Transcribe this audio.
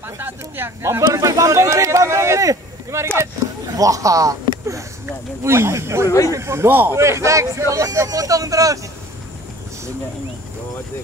Patah tu tiang. Bumblebee, Bumblebee, Bumblebee. 5 ringgit. Wah. Wih. No. Wih, Zack, potong terus.